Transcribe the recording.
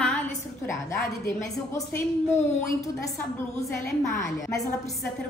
Malha estruturada. Ah, Dedê, mas eu gostei muito dessa blusa, ela é malha, mas ela precisa ter